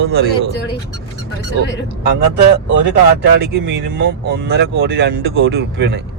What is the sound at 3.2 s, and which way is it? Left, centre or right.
Speech, right.